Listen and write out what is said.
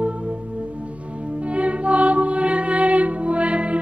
En favor del pueblo.